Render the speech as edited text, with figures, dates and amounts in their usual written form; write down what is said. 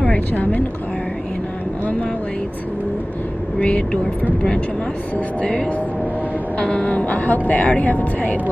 Alright, y'all, I'm in the car and I'm on my way to Red Door for brunch with my sisters. I hope they already have a table.